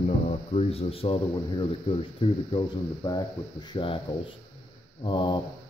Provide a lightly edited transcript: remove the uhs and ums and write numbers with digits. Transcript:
Grease this other one here. That there's two that goes in the back with the shackles.